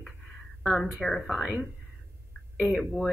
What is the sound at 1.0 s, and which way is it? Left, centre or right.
Speech, centre.